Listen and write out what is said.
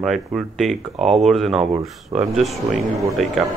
It will take hours and hours. So I'm just showing you what I captured.